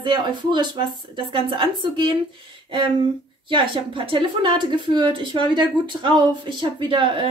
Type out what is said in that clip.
Sehr euphorisch, was das Ganze anzugehen. Ja, ich habe ein paar Telefonate geführt, ich war wieder gut drauf, ich habe wieder